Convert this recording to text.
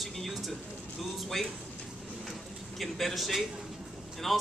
You can use to lose weight, get in better shape, and also.